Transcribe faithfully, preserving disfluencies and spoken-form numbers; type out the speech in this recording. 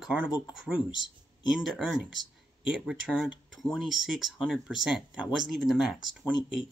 Carnival Cruise into earnings, it returned twenty-six hundred percent. That wasn't even the max, twenty-eight.